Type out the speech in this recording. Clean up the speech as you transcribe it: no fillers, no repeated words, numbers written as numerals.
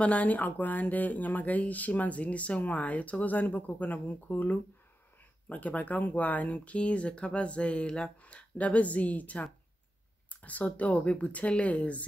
Sanibonani, akwande, Nyamakayishi, Manzini Sengwayo, thokozani bogogo nabomkhulu, Mageba kaNgwane, Mkhize, Khabazela, Ndabezitha, Sotobe, Buthelezi.